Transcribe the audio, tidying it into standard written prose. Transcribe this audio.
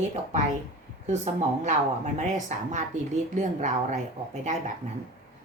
ออกไป คือสมองเราอ่ะมันไม่ได้สามารถ delete เรื่องราวอะไรออกไปได้แบบนั้น